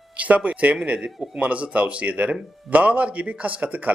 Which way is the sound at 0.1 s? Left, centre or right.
Right.